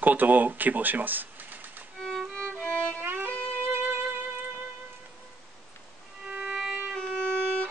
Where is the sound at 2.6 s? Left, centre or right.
Right.